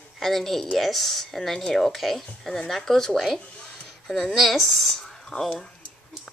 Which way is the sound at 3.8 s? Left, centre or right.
Centre.